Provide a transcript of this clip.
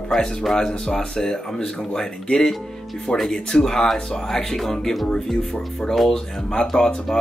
Price is rising, so I said I'm just gonna go ahead and get it before they get too high. So I'm actually gonna give a review for those and my thoughts about